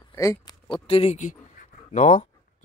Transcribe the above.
ए ओ तेरी की। 9।